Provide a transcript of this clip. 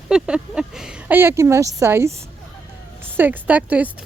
A jaki masz size? Six, tak, to jest.